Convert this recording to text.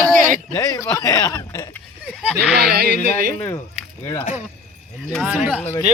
జై బాలయ్య. వినాయకులు ఈడ. ఎన్ని వినాయకులు.